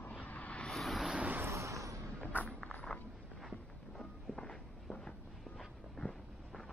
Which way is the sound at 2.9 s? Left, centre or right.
Left.